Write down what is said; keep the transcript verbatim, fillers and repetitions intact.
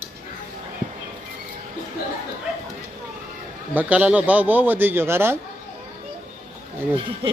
બકાલાનો ભાવ બહુ વધી ગયો કારા. એનું.